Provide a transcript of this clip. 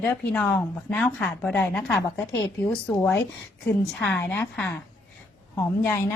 เด้อพี่น้อง บักนาวขาดบ่ได้นะคะ บักเขือเทศผิวสวย ขึ้นฉ่ายนะคะ หอมใหญ่นะ